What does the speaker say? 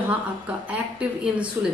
आपका active insulin.